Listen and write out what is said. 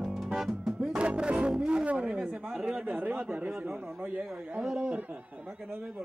Pinche presumido, güey. Arrímese más, Arrímate, arrímate, arrímate. Si no, no llega, oiga. A ver, a ver. Además que no es.